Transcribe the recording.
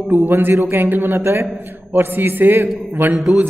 210 का एंगल बनाता है और सी से 120।